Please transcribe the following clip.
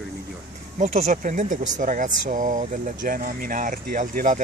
Migliori. Molto sorprendente questo ragazzo del Genoa, Minardi, al di là